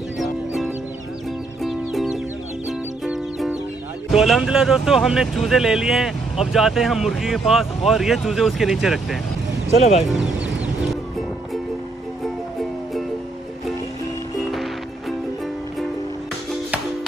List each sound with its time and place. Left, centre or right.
1.6 s music: centre
4.1 s speech: centre
9.8 s speech: left
10.1 s speech: centre
14.5 s music: centre